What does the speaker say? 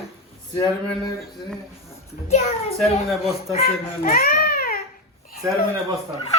চেয়ারম্যানের বস্তা, চেয়ারম্যানের নাস্তা, চেয়ারম্যানের বস্তা।